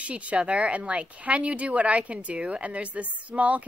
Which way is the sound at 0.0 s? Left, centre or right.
Right.